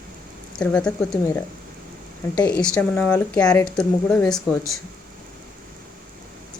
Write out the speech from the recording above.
తర్వాత కొత్తిమీర, అంటే ఇష్టం ఉన్న వాళ్ళు క్యారెట్ తురుము కూడా వేసుకోవచ్చు.